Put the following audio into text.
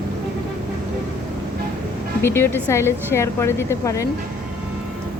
ভিডিওটি চাইলে শেয়ার করে দিতে পারেন।